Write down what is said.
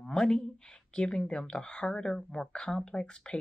Money, giving them the harder, more complex.